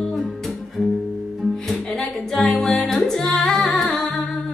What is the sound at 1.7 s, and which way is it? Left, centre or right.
Music, centre.